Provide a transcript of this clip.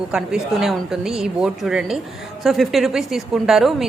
కనిపిస్తూనే ఉంటుంది. ఈ బోర్డు చూడండి. సో 50 రూపీస్ తీసుకుంటారు.